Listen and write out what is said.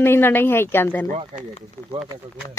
ᱤᱧ ᱱᱚᱰᱮᱧ ᱦᱮᱡ ᱠᱟᱱ ᱛᱟᱦᱮᱱᱟ᱾